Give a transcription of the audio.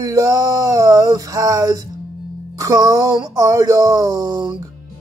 Love has come along.